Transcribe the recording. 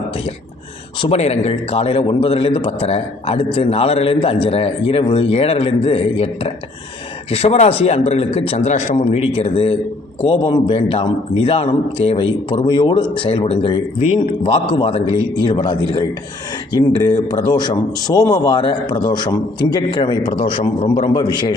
தயிர். சுப நேரங்கள் காலையில் 9:30லேருந்து 10:30, அடுத்து 4:30லேருந்து 5:30, இரவு 7:30லேருந்து 8:30. ரிஷபராசி அன்பர்களுக்கு சந்திராஷ்டமம் நீடிக்கிறது. கோபம் வேண்டாம், நிதானம் தேவை. பொறுமையோடு செயல்படுங்கள். வீண் வாக்குவாதங்களில் ஈடுபடாதீர்கள். இன்று பிரதோஷம், சோமவார பிரதோஷம், திங்கட்கிழமை பிரதோஷம் ரொம்ப ரொம்ப விசேஷம்.